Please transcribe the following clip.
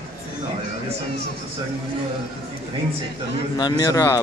Genau, ja, wir sind sozusagen nur die Trendsetter. Номера.